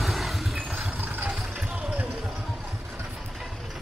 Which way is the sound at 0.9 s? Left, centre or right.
Right.